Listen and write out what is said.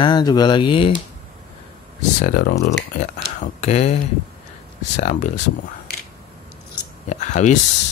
Juga lagi saya dorong dulu ya. Oke, saya ambil semua ya, habis.